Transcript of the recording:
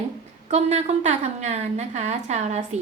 ก้มหน้าก้มตาทำงานนะคะ ชาวราศี